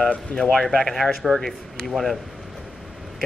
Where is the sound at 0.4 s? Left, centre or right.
Centre.